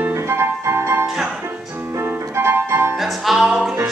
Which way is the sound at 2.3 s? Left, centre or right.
Right.